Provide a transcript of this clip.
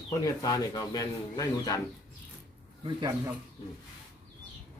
คนเฮ็ดตานี่ก็แม่นนายหนูจันทร์ ไม่จันครับ อืม